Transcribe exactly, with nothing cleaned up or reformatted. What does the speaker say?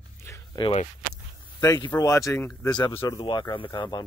Anyway, thank you for watching this episode of the Walk Around the Compound.